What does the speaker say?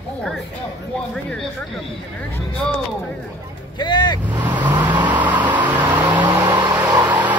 Ford F-150. Here we go. Kick!